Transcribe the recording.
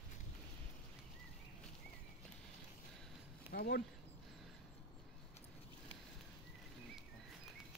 Sabun.